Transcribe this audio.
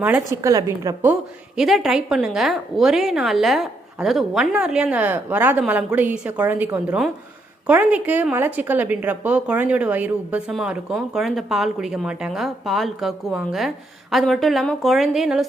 மலச்சிக்கல் அப்படின்றப்போ இதை ட்ரை பண்ணுங்கள். ஒரே நாளில், அதாவது 1 ஹவர்லேயே அந்த வராத மலம் கூட ஈஸியாக குழந்தைக்கு வந்துடும். குழந்தைக்கு மலச்சிக்கல் அப்படின்றப்போ குழந்தையோட வயிறு உப்பசமாக இருக்கும். குழந்தை பால் குடிக்க மாட்டாங்க, பால் கக்குவாங்க. அது மட்டும் இல்லாமல் குழந்தையே நல்லா